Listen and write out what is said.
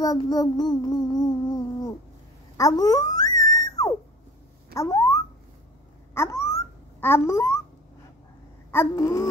Abu. Abu. Abu. Abu. Abu.